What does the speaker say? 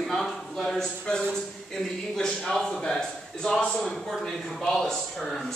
Amount of letters present in the English alphabet is also important in Kabbalist terms.